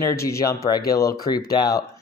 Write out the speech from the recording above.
Energy jumper, I get a little creeped out.